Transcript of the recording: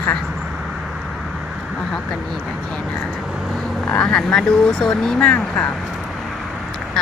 ค่ะ มะฮอกกานีกับแคนา หันมาดูโซนนี้มั่งค่ะ